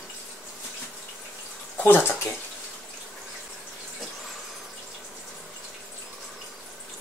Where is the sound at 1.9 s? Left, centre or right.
Left.